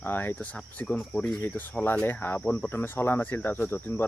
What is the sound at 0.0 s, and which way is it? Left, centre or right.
Speech, left.